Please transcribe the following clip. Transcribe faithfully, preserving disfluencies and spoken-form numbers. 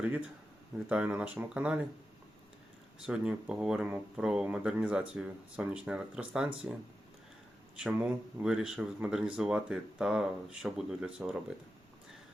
Привіт! Вітаю на нашому каналі. Сьогодні поговоримо про модернізацію сонячної електростанції, чому вирішив модернізувати та що буду для цього робити.